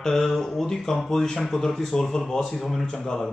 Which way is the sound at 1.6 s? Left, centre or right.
Centre.